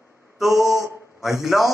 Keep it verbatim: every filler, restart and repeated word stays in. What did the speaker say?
तो महिलाओं।